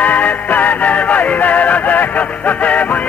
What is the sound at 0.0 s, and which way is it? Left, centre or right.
Music, left.